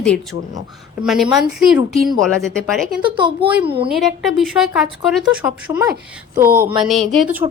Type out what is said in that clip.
জন্য, মানে monthly routine বলা যেতে পারে। কিন্তু তবুও ওই মনের একটা বিষয় কাজ করে তো সব সময়। তো মানে যেহেতু ছোট।